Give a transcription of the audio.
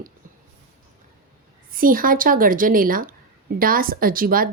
सिंहाच्या गर्जनेला डास अजिबात.